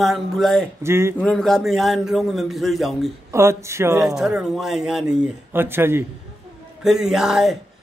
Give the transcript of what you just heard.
बुलाए जी। उन्होंने कहा मैं यहाँ नहीं रहूंगी, मैं बिसोई जाऊंगी। अच्छा। मेरा शरण हुआ है, यहाँ नहीं है। अच्छा जी। फिर यहाँ आए।